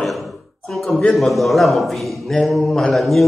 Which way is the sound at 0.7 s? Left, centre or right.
Centre.